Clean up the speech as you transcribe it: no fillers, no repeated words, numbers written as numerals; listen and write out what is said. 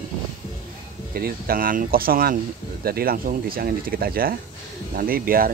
Jadi jangan kosongan, jadi langsung diisi angin sedikit aja. Nanti biar